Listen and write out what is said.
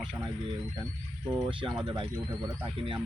সমস্যা নাই যে উঠেন। তো সে আমাদের বাইকে উঠে পড়ে, তাকে নিয়ে আমরা।